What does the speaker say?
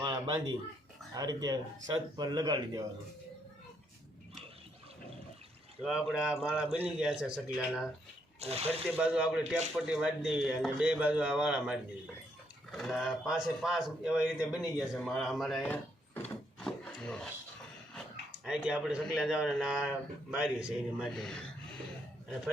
માળા બાંધી આ રીતે છત પર લગાડી દેવાનું. તો આપણે આ માળા બની ગયા છે સકલાના, અને ફરતી બાજુ આપણે ટેપ પટ્ટી મારી દેવી અને બે બાજુ આ વાળા મારી દેવી. એટલે આ પાંચે પાંચ એવા રીતે બની ગયા છે માળા અમારે અહીંયા. જો અહીંથી આપણે સકલા જવાના, આ બારી છે એની માટે. અને.